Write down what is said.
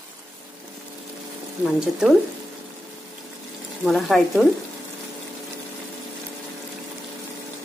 மஞ்சத்தூள், மிளகாய்த்தூள்.